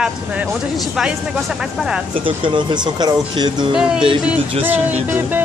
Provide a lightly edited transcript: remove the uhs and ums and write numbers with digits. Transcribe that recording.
Né? Onde a gente vai, esse negócio é mais barato. Tá tocando a versão karaokê do Baby do Justin Bieber.